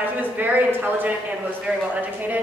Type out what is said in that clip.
He was very intelligent and was very well educated.